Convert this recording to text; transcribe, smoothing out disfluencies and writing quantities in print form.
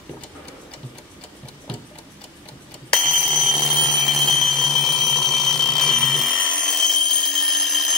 (no speech)